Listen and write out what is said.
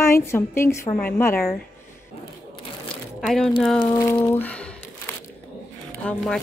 Find some things for my mother. I don't know how much.